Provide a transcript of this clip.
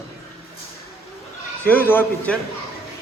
કેવું જોવા પિક્ચર?